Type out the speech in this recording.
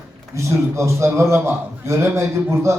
Bir sürü dostlar var ama göremedi burada.